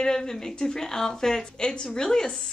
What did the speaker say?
And make different outfits. It's really a